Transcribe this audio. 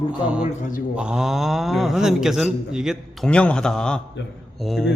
물감을 가지고 아, 네, 선생님께서는 이게 동양화다. 예. 오.